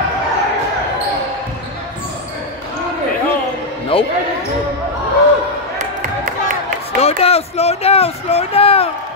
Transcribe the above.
Nope. Slow down, slow down, slow down.